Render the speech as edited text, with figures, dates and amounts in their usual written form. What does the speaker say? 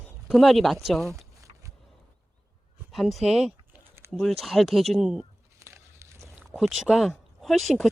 그 말이 맞죠. 밤새 물 잘 대준 고추가 훨씬 그